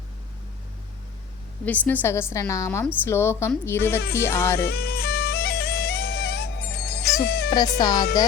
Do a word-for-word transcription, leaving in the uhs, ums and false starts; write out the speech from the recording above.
விஷ்ணு சகஸ்ரநாமம் ஸ்லோகம் இருபத்தி ஆறு. சுப்ரசாத.